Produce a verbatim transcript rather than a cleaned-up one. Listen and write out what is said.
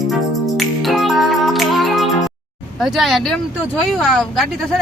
હજુ અહીંયા ડેમ તો જોયું, આ ગાડી તો.